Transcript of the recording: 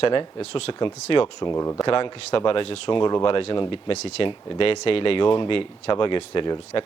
Sene su sıkıntısı yok Sungurlu'da. Kırankışla Barajı, Sungurlu Barajı'nın bitmesi için DS ile yoğun bir çaba gösteriyoruz.